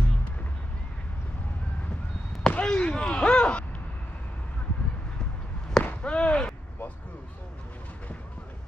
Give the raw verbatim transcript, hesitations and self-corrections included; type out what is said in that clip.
마스크.